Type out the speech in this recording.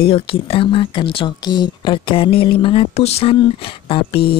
Ayo kita makan coki, regane 500-an, tapi.